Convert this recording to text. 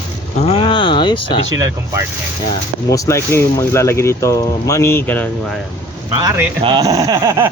Ah, ayos ah. Additional compartment. Yeah. Most likely yung maglalagay dito money, ganun. Ayan. Maaari. Ah.